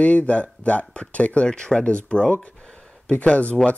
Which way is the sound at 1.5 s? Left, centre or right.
Centre.